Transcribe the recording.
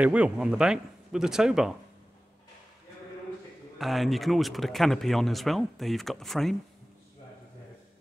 Wheel on the back with a tow bar. And you can always put a canopy on as well. There you've got the frame.